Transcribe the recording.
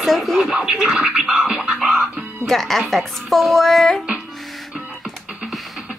Sophie. Got FX4.